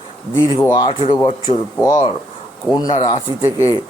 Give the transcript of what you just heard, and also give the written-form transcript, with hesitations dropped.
দীর্ঘ 18 বছর পর কন্যা রাশি থেকে।